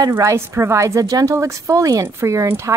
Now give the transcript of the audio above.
Rice provides a gentle exfoliant for your entire